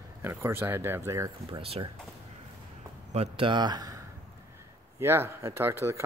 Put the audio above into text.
And of course I had to have the air compressor. But yeah, I talked to the